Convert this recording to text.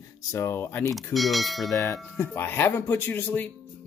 So I need kudos for that. If I haven't put you to sleep,